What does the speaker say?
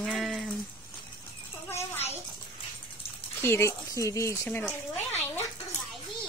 งาม ไม่ไหว ขี่ดีขี่ดีใช่ไหมลูก ไม่ไหวนะไหวดิ